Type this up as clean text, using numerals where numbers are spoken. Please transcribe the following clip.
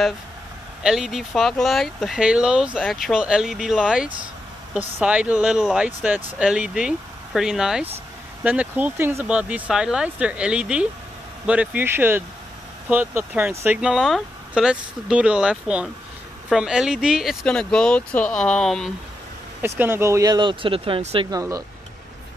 Have LED fog light, the halos, the actual LED lights, the side little lights, that's LED, pretty nice. Then the cool things about these side lights, they're LED, but if you should put the turn signal on, so let's do the left one. From LED, it's gonna go yellow to the turn signal, look.